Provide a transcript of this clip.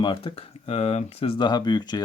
Artık. Siz daha büyükçe.